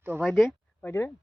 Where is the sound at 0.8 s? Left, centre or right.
Left.